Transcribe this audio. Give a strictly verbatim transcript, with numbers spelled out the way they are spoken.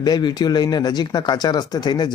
બે વીંટીઓ લઈને નજીકના કાચા રસ્તે થઈને.